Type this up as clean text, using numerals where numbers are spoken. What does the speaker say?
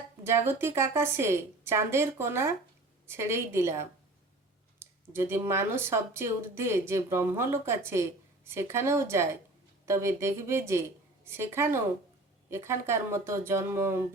জাগতিক আকাশে চাঁদের কণা ছেড়েই দিলাম। যদি মানুষ সবচেয়ে ঊর্ধ্বে যে ব্রহ্মলোক আছে সেখানেও যায়, তবে দেখবে যে সেখানেও এখানকার মতো জন্ম।